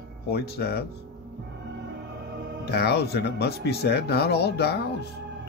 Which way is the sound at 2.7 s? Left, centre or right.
Left.